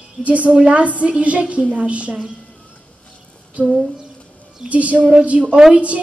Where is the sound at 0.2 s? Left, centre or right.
Right.